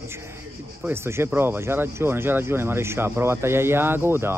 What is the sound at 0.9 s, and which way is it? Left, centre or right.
Speech, right.